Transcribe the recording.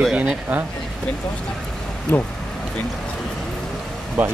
Tiene, ¿ah? No.